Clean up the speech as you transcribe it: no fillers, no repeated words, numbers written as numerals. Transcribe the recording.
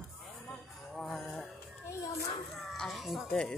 I think that